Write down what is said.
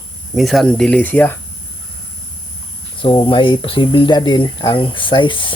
Minsan delay siya. So may posibilidad din ang size.